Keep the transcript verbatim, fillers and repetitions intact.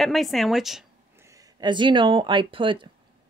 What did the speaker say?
At my sandwich, as you know, I put